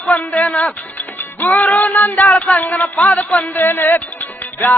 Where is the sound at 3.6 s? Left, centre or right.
Left.